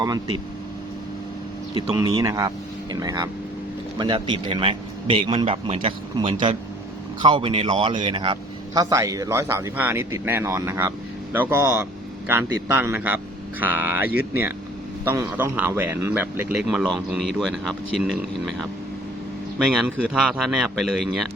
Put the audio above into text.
มันติด ตรงนี้นะครับ เห็นไหมครับ มันจะติดเห็นไหมเบรกมันแบบเหมือนจะเข้าไปในล้อเลยนะครับ ถ้าใส่135นี่ติดแน่นอนนะครับ แล้วก็การติดตั้งนะครับ ขายึดเนี่ยต้องหาแหวนแบบเล็ก ๆ มาลองตรงนี้ด้วยนะครับ ชิ้นหนึ่งเห็นไหมครับ ไม่งั้นคือถ้าแนบไปเลยอย่างเงี้ย